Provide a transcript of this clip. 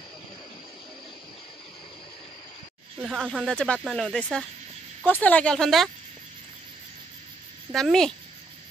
ल अल्फन्दा चाहिँ बात मार्नु हुँदैछ। कस्तो लाग्यो अल्फन्दा? दामी।